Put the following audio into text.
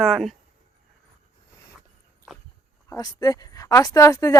আস্তে আস্তে আস্তে।